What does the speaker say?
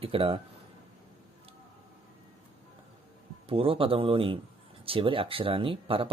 ఇక్కడ పూర్వపదంలోని చివరి అక్షరాన్ని